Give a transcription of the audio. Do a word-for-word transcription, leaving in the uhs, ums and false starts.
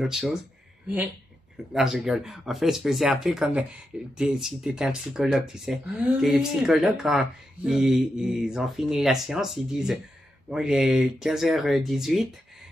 Autre chose. Oui. Non, je rigole. En fait, je faisais un peu comme t'es- si tu étais un psychologue, tu sais. Ah Les oui. psychologues, quand ils, ils ont fini la séance, ils disent, bon, il est quinze heures dix-huit.